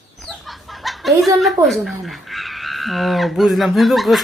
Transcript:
এই জন্য প্রয়োজন হয় না। ও বুঝলাম, তুমি তো।